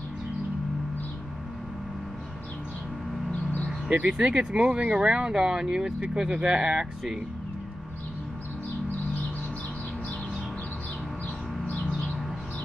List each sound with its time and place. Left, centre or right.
4.0 s speech: centre